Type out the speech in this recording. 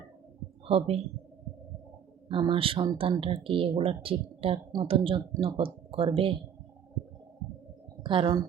হবে? আমার সন্তানরা কি এগুলো ঠিকঠাক মতন যত্ন করবে? কারণ।